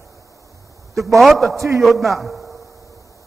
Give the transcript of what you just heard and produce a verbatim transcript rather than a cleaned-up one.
तो बहुत अच्छी योजना।